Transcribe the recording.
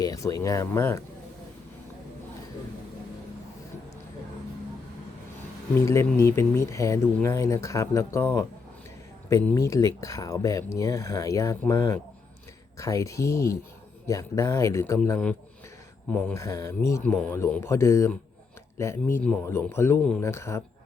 สวยงามมาก มีดเล่มนี้เป็นมีดแท้ดูง่ายนะครับ แล้วก็ เป็นมีดเหล็กขาวแบบนี้หายากมาก ใครที่อยากได้หรือกำลัง มองหามีดหมอหลวงพ่อเดิม และมีดหมอหลวงพ่อลุ่งนะครับ